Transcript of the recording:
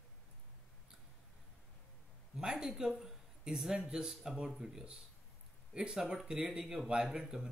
MyTechUp isn't just about videos. It's about creating a vibrant community.